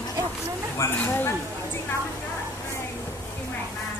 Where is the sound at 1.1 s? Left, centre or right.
Left.